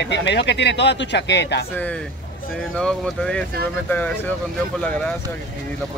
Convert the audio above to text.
Me dijo que tiene toda tu chaqueta. Sí, no, como te dije, simplemente agradecido con Dios por la gracia y la oportunidad.